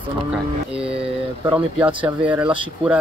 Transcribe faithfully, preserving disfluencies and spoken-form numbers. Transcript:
Non, eh, però mi piace avere la sicurezza.